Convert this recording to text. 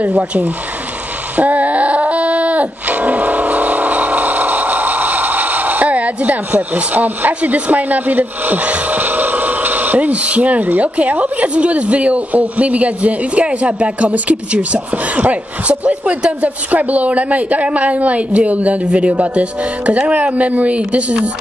Watching. Alright, I did that on purpose. Actually, this might not be the insanity. Okay, I hope you guys enjoyed this video. Or maybe you guys didn't. If you guys have bad comments, keep it to yourself. Alright, so please put a thumbs up, subscribe below, and I might do another video about this because I don't have memory. This is.